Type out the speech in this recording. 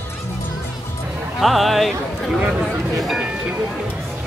Hi.